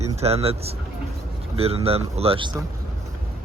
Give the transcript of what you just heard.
İnternet birinden ulaştım.